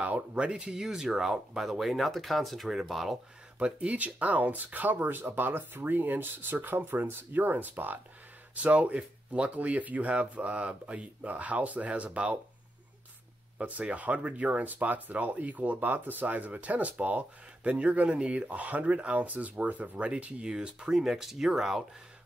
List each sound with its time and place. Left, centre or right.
0.0 s speech: right; by 3.2 s centre
3.6 s speech: right
8.5 s speech: right
13.7 s speech: right
20.4 s speech: right
20.9 s speech: centre